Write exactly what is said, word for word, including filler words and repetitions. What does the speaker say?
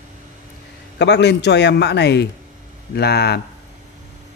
Các bác lên cho em mã này là.